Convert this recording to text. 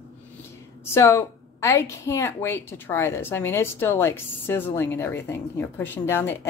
So I can't wait to try this. I mean, it's still like sizzling and everything, you know, pushing down the